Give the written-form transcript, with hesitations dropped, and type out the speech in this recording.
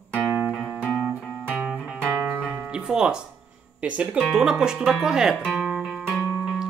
E força. Perceba que eu estou na postura correta.